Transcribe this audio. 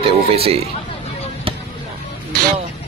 TUVC.